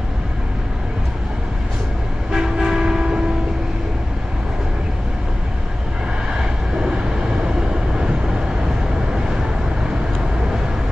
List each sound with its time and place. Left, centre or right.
2.3 s train: centre
6.3 s vehicle: centre
8.0 s vehicle: centre